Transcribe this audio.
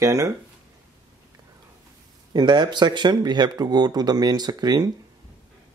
Scanner. In the app section, we have to go to the main screen.